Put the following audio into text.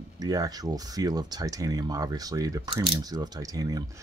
The actual feel of titanium, obviously, the premium feel of titanium.